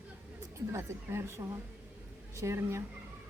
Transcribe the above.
І 21 червня.